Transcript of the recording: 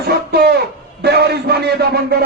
সত্য বেওয়ারিশ বানিয়ে দাফন করা।